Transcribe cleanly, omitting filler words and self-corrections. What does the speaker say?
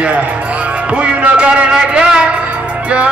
Yeah. Who you know got it like that? Yeah.